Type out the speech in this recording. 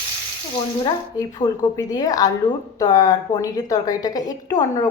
তো বন্ধুরা, এই ফুলকপি দিয়ে আলু আর পনিরের তরকারিটাকে একটু অন্যরকম।